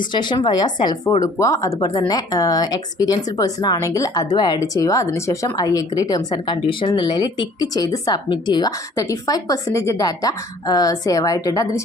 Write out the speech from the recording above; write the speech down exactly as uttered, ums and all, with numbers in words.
Registration വയ self കൊടുക്കുക. അതുപോലെ തന്നെ എക്സ്പീരിയൻസ്ഡ് പേഴ്സൺ ആണെങ്കിൽ അതും ആഡ് ചെയ്യുക. അതിനുശേഷം "I agree terms and condition" എന്നുള്ളതിൽ ടിക്ക് ചെയ്ത് സബ്മിറ്റ് ചെയ്യുക. Thirty five percentage data save ആയിട്ടുണ്ട്. അതിന്.